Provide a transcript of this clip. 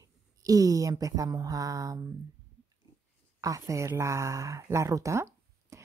Y empezamos a hacer la ruta.